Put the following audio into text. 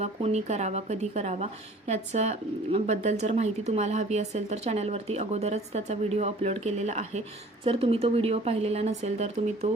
कोणी करावा, कधी करावा याच्याबद्दल जर माहिती तुम्हाला हवी असेल तर चॅनलवरती अगोदरच त्याचा व्हिडिओ अपलोड केलेला आहे. जर तुम्ही तो व्हिडिओ पाहिलेला नसेल तर तुम्ही तो